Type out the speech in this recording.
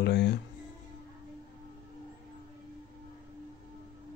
रहे हैं।